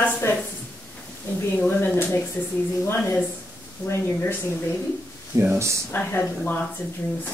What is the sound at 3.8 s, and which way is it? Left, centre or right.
Speech, left.